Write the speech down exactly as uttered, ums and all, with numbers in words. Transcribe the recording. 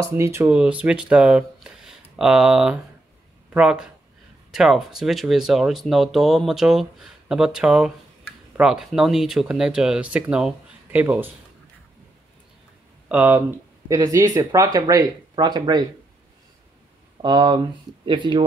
Need to switch the uh, plug twelve, switch with the original door module number twelve plug. No need to connect the signal cables. Um, it is easy. Plug and play, plug and play. Um, if you